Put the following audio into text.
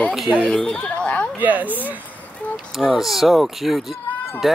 Cute. Yes. Oh, so cute.